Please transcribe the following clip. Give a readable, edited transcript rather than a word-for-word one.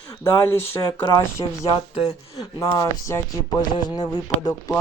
Далі ще краще взяти на всякий пожежний випадок.